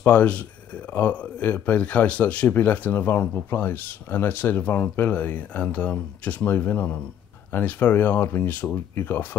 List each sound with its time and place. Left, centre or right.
0.0 s speech: centre